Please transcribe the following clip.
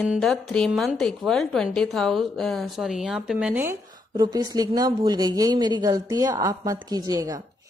In the 3 month equal 20,000, sorry, यहाँ पे मैंने रुपीस लिखना भूल गई, यही मेरी गलती है, आप मत कीजिएगा।